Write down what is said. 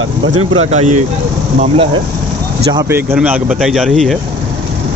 भजनपुरा का ये मामला है जहां पे एक घर में आग बताई जा रही है।